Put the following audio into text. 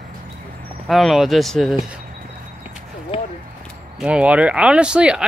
I don't know what this is. Water. More water. Honestly, I